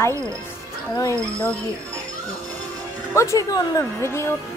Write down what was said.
Iris. I don't even know if you go check on the video.